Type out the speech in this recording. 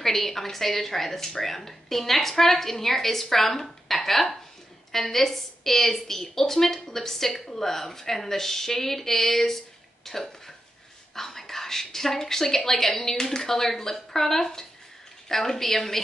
Pretty. I'm excited to try this brand. The next product in here is from Becca, and this is the Ultimate Lipstick Love, and the shade is Taupe. Oh my gosh, did I actually get like a nude colored lip product? That would be amazing.